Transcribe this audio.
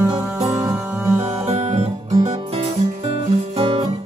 (no speech)